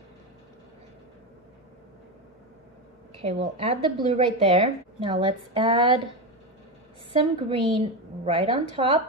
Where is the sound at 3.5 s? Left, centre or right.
Centre.